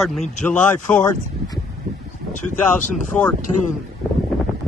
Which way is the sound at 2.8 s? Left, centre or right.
Left.